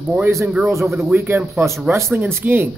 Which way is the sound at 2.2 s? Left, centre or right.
Right.